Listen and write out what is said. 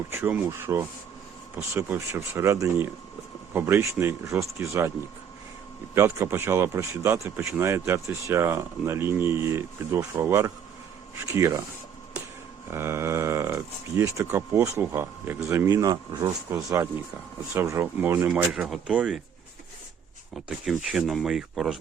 В чому, що посипався всередині фабричний жорсткий заднік. І п'ятка почала просідати, починає тертися на лінії підошва вверх шкіра. Є така послуга, як заміна жорсткого задніка. Оце вже вони майже готові. От таким чином ми їх порозбираємо.